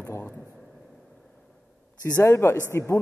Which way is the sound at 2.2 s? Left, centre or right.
Left.